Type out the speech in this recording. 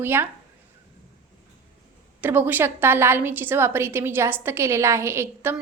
तर बघू शकता लाल मिरचीचा वापर इथे मी जास्त केलेला आहे, एकदम.